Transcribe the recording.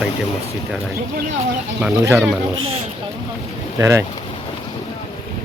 সাইডে মসজিদ, আর মানুষ আর মানুষ। দেখরাইন।